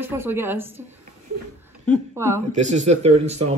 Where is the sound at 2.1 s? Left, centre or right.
Centre.